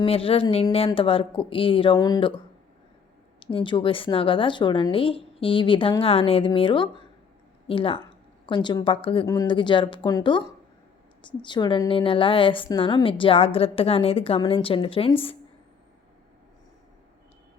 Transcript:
Mirror నిండేంత వరకు ఈ round నేను చూపిస్తున్నా కదా చూడండి. ఈ విధంగా అనేది మీరు ఇలా కొంచెం పక్కకి ముందుకు జరుపుకుంటూ చూడండి నేను ఎలా వేస్తున్నానో మీరు జాగ్రత్తగా అనేది గమనించండి ఫ్రెండ్స్.